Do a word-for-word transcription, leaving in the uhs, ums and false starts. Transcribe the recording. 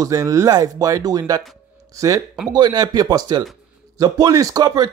Their life by doing that. See, I'm going to paper still. The police corporate.